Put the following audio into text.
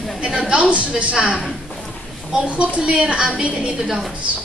En dan dansen we samen. Om God te leren aanbidden in de dans.